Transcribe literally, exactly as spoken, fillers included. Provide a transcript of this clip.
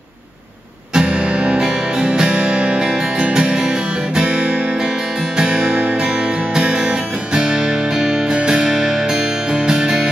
(no speech)